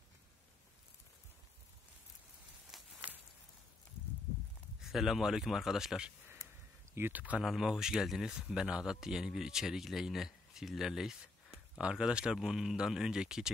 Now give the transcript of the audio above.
Selamünaleyküm arkadaşlar. YouTube kanalıma hoş geldiniz. Ben Azat, yeni bir içerikle yine sizlerleyiz. Arkadaşlar, bundan önceki